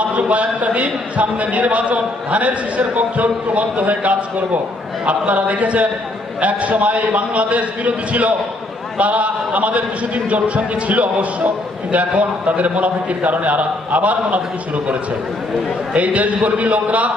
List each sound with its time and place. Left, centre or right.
0.2 s a man's voice: right
15.9 s a man's voice: right